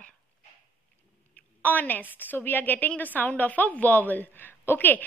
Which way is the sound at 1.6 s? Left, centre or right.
Left.